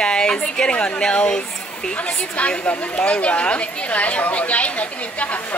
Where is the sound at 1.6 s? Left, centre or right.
Centre.